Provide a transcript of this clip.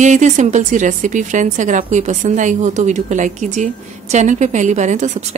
यही थी सिंपल सी recipe friends. अगर आपको ये पसंद आई हो तो वीडियो को लाइक कीजिए, चैनल पे पहली बार हैं तो सब्सक्राइब।